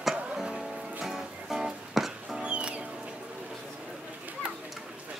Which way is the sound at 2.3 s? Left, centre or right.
Right.